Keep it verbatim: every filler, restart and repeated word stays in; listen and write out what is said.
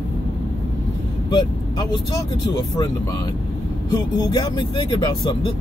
But I was talking to a friend of mine who, who got me thinking about something.